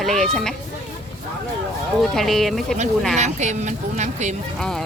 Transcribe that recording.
ะเลใช่ไหมปูทะเลไม่ใช่ มัน ปูนา น้ำเค็มมันปูน้ำเค็ม อ๋อ